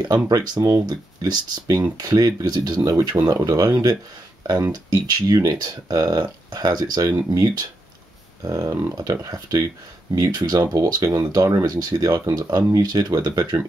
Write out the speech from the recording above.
Unbreaks them all. The list's been cleared because it doesn't know which one that would have owned it, and each unit has its own mute. I don't have to mute, for example, what's going on in the dining room. As you can see, the icon's unmuted. Where the bedroom